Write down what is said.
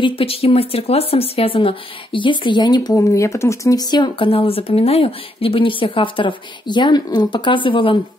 По чьим мастер-классам связано, если я не помню. Я потому что не все каналы запоминаю, либо не всех авторов. Я показывала.